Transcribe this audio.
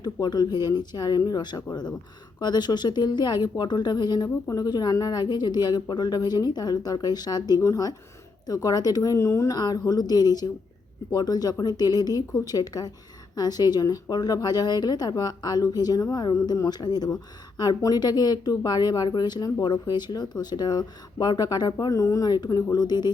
একটু পটল ভেজে নিচ্ছি, আর এমনি রসা করে দেবো। কড়াতে সর্ষে তেল দিয়ে আগে পটলটা ভেজে নেবো। কোনো কিছু রান্নার আগে যদি আগে পটলটা ভেজে নিই তাহলে তরকারির স্বাদ দ্বিগুণ হয়। তো কড়াতে একটুখানি নুন আর হলুদ দিয়ে দিয়েছি। পটল যখনই তেলে দিই খুব ছেটকায়, সেই জন্যে পটলটা ভাজা হয়ে গেলে তারপর আলু ভেজে নেবো আর ওর মধ্যে মশলা দিয়ে দেবো। আর পনিরটাকে একটু বাইরে বার করে গেছিলাম, বরফ হয়েছিল, তো সেটা বরফটা কাটার পর নুন আর একটুখানি হলুদ দিয়ে দিয়েছি।